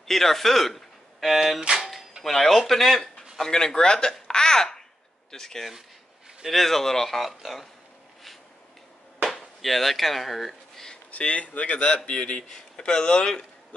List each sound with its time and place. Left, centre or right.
0.0 s speech: centre
1.2 s speech: centre
1.8 s a sound: centre
2.2 s speech: centre
3.3 s speech: centre
4.1 s babbling: centre
5.3 s speech: centre
9.3 s speech: centre
11.1 s speech: left
12.2 s speech: left